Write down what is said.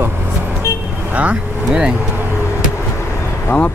Ah, miren. Vamos.